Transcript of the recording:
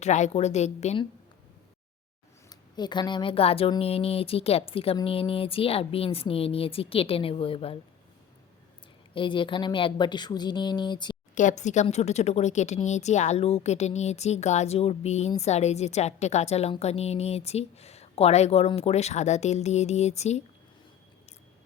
Try করে দেখবেন। এখানে আমি গাজর নিয়ে নিয়েছি, ক্যাপসিকাম নিয়ে নিয়েছি আর বিনস নিয়ে নিয়েছি, কেটে নেব এবার। এই যে এখানে আমি এক বাটি সুজি নিয়ে নিয়েছি, ক্যাপসিকাম ছোট ছোট করে কেটে নিয়েছি, আলু কেটে নিয়েছি, গাজর, বিনস আর এই যে 4টে কাঁচা লঙ্কা নিয়ে নিয়েছি। কড়াই গরম করে সাদা তেল দিয়ে দিয়েছি।